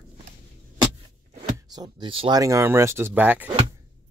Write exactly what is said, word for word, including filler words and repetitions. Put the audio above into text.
So the sliding armrest is back.